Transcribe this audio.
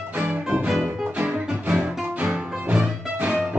(no speech)